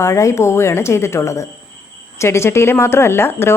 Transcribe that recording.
പാഴായി പോവുകയാണ് ചെയ്തിട്ടുള്ളത്. ചെടിച്ചട്ടിയിലെ മാത്രമല്ല, ഗ്രോ